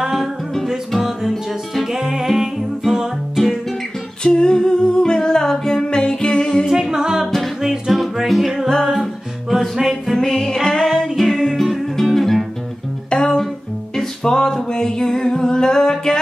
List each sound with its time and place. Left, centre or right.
0.0 s music: centre
4.2 s humming: centre
6.7 s humming: centre
7.6 s music: centre
10.1 s music: centre
11.1 s music: centre
13.1 s music: left
13.9 s singing: centre